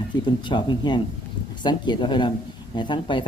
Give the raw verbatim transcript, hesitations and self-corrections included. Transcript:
ที่เพิ่นชอบแห้งๆสังเกตว่าเพิ่นว่าทั้งไป